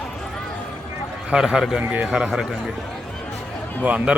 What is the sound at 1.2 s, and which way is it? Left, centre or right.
A man's voice, centre.